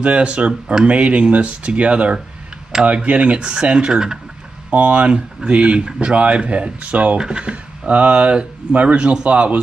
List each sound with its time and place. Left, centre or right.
0.0 s speech: right
4.6 s speech: right
7.2 s speech: right